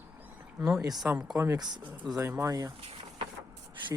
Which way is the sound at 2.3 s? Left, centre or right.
Right.